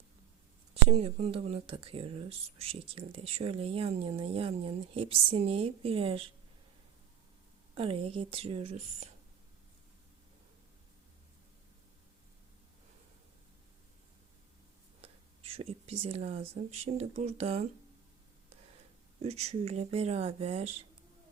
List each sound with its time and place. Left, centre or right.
0.7 s speech: right
7.8 s speech: right
15.0 s speech: right
19.2 s speech: right